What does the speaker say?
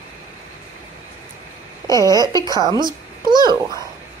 It becomes blue.